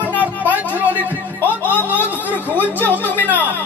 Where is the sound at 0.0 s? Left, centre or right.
Left.